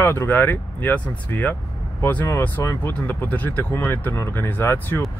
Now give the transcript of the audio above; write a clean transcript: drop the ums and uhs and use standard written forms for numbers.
Ćao drugari, ja sam Cvija. Pozivam vas ovim putem da podržite humanitarnu organizaciju.